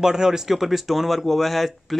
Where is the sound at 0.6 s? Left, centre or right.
Centre.